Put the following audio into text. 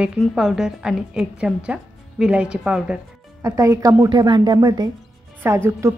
Baking powder आणि 1 चमचा विलायची पावडर. आता एका मोठ्या भांड्यामध्ये साजूक तूप.